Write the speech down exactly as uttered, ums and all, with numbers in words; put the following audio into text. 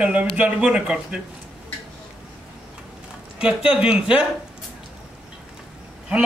अभी जनबो नहीं करते कते दिन से। हम।